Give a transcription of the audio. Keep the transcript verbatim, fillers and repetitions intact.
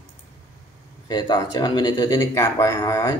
OK តោះអញ្ចឹងអត់មានអីធ្វើទេនេះកាតវាយហើយហើយ។